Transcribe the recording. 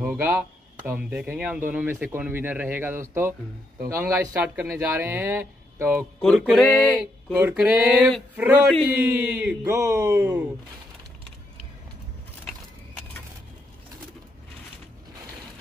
होगा। तो हम देखेंगे हम दोनों में से कौन विनर रहेगा दोस्तों। तो हम गाइस स्टार्ट करने जा रहे हैं। तो कुरकुरे कुरकुरे फ्रूटी गो।